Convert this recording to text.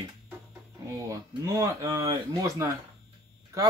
Вот. Но можно